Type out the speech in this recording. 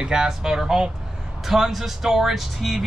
Gas motorhome. Tons of storage, TV.